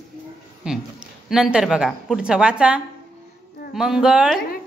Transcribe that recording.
नंतर बघा पुढचं वाचा. मंगळ.